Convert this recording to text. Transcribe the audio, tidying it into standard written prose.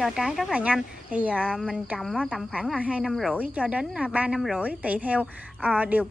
Cho trái rất là nhanh. Thì mình trồng tầm khoảng là 2 năm rưỡi cho đến 3 năm rưỡi tùy theo điều.